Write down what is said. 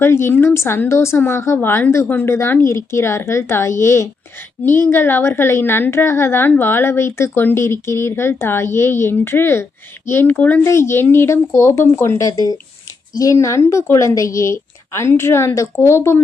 இன்னும் சந்தோஷமாக வாழ்ந்து கொண்டுதான் இருக்கிறார்கள் தாயே. நீங்கள் அவர்களை நன்றாக தான் வாழ வைத்து கொண்டிருக்கிறீர்கள் தாயே என்று என் குழந்தை என்னிடம் கோபம் கொண்டது. என் அன்பு குழந்தையே, அன்று அந்த கோபம்.